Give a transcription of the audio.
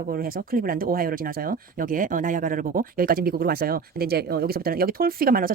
해서 클리블랜드 오하이오를 지나서요. 여기에 나이아가라를 보고 여기까지 미국으로 왔어요. 근데 이제 여기서부터는 여기 toll fee가 많아서.